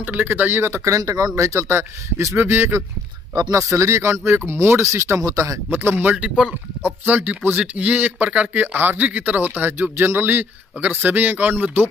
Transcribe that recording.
लेके जाइएगा तो करंट अकाउंट नहीं चलता है। इसमें भी एक अपना सैलरी अकाउंट में एक मोड सिस्टम होता है, मतलब multiple optional deposit. ये एक प्रकार के आरडी की तरह होता है, जो जनरली अगर सेविंग अकाउंट में 2